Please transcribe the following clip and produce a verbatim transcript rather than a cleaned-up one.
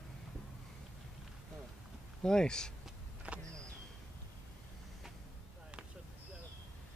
Nice.